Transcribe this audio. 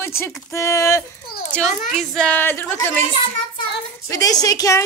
Çıktı. Çok güzel. Dur bakalım Melis. Bir de şeker.